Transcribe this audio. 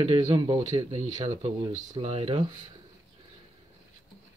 Do is unbolt it, then your caliper will slide off.